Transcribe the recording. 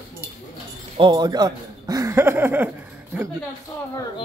Oh, I got. I think I saw her.